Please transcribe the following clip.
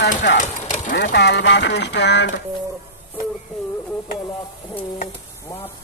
Local bus stand. উপলক্ষে।